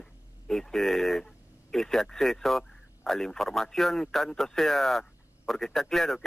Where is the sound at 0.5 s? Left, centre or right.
Centre.